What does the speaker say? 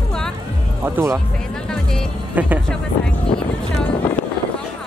Ở tu là.